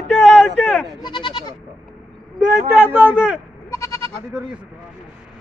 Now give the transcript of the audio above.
বেটা পাবে। মাটি ধরে গেছে তো।